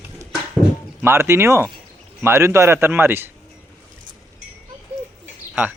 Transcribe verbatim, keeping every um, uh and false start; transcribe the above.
મારતી નહીં હો, માર્યું ને તો અરે તને મારીશ. હા.